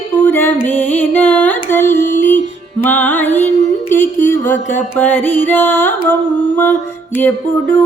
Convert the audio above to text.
పురమేనా తల్లి, మా ఇంటికి ఒక పరిరావమ్మ ఎప్పుడు.